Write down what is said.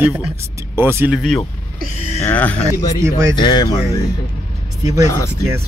Oh, Silvio. Steve hawezi fikia Manze. hii. Steve hawezi fikia.